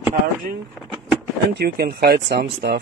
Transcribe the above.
Charging, and you can hide some stuff.